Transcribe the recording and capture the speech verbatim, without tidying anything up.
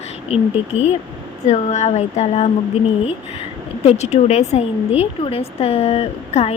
ఇంటికి. సో అవైతే అలా ముగ్గినాయి. తెచ్చి టూ డేస్ అయింది. టూ డేస్ కాయ.